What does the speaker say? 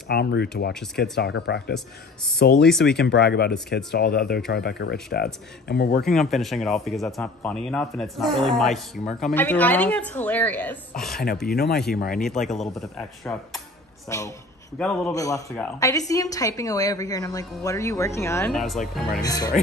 En route to watch his kids' soccer practice solely so he can brag about his kids to all the other Tribeca rich dads. And we're working on finishing it off because that's not funny enough and it's not really my humor coming through. I think it's hilarious. Oh, I know, but you know my humor. I need like a little bit of extra. So we got a little bit left to go. I just see him typing away over here and I'm like, what are you working on? And I was like, I'm writing a story.